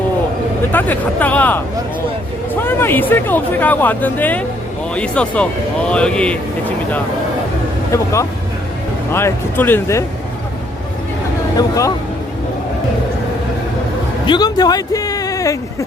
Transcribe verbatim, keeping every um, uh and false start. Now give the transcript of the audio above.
근데 딴 데 갔다가 어, 설마 있을까 없을까 하고 왔는데 어, 있었어. 어, 여기 대치입니다. 해볼까? 아, 개쫄리는데? 해볼까? 유금태 화이팅!